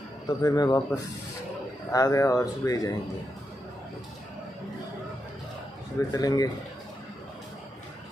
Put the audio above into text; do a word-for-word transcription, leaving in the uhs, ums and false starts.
तो फिर मैं वापस आ गया और सुबह ही जाएंगे, सुबह चलेंगे।